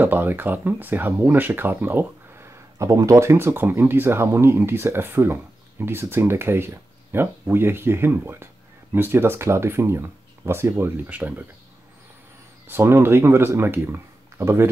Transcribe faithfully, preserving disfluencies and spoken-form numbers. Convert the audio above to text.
Wunderbare Karten, sehr harmonische Karten auch. Aber um dorthin zu kommen, in diese Harmonie, in diese Erfüllung, in diese Zehn der Kelche, ja, wo ihr hier hin wollt, müsst ihr das klar definieren, was ihr wollt, liebe Steinböcke. Sonne und Regen wird es immer geben, aber wir